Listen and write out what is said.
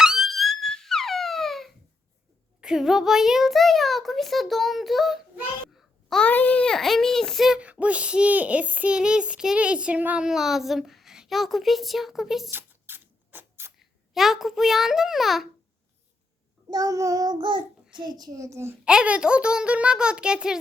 Kübra bayıldı. Yakup ise dondu. Ay, en iyisi bu sihirli iskeri içirmem lazım. Yakup iç, Yakup iç. Yakup, uyandın mı? Dondurma getirdi. Evet, o dondurma got getirdi.